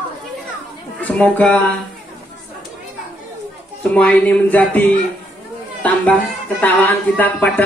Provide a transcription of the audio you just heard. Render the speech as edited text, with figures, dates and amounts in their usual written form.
Semoga semua ini menjadi tambah ketawaan kita kepada.